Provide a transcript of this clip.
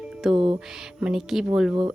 তো মানে কি বলবো।